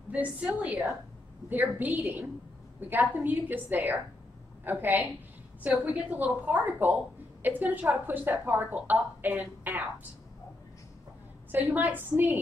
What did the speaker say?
The cilia, they're beating. We got the mucus there, okay? So if we get the little particle, it's going to try to push that particle up and out. So you might sneeze.